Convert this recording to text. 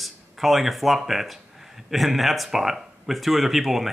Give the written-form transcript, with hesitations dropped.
Calling a flop bet in that spot with two other people in the